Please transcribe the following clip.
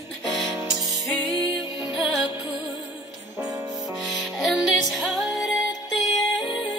To feel not good enough, and it's hard at the end.